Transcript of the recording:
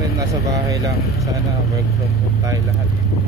Nasa bahay lang, sana work from home tayo lahat.